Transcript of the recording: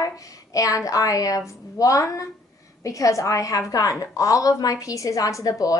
And I have won because I have gotten all of my pieces onto the board.